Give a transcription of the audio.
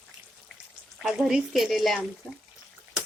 हा घरीच केलेला आहे आमचा.